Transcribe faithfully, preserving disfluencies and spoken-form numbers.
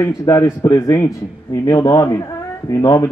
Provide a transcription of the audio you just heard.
Te dar esse presente em meu nome, em nome.